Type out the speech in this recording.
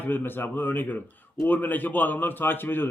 Edin mesela, bunu örnek veriyorum. Uğur Meleke bu adamları takip ediyordur.